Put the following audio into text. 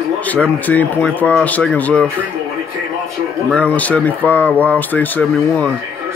17.5 seconds left. Maryland 75, Ohio State 71.